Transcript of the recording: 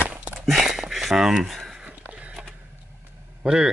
What are